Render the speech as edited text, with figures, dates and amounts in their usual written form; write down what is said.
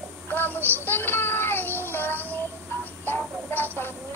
Kamusta na?